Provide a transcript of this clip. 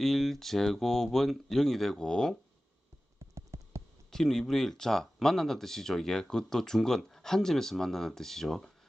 1제곱은 0이 되고 t는 2분의 1. 자, 만난다는 뜻이죠. 이게 그것도 중근 한 점에서 만난다는 뜻이죠.